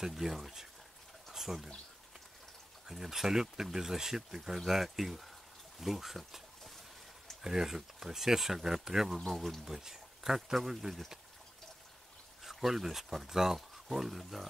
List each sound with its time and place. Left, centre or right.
0.2 s speech: centre
2.9 s speech: centre
7.4 s speech: centre
9.3 s speech: centre
9.7 s speech: centre
12.4 s speech: centre